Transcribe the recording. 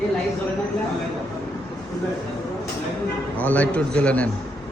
Light টুট জ্বলে নেন।